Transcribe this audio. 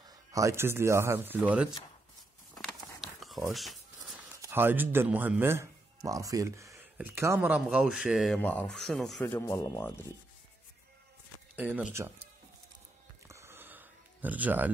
هاي تشز لي إياها مثل الورد. خوش، هاي جدا مهمة. ما اعرف هي الكاميرا مغوشة، ما اعرف شنو الفيلم، والله ما أدري. اي نرجع.